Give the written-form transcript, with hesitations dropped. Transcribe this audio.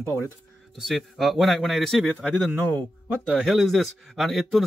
Power it to see. When I received it, I didn't know what the hell is this, and it turns.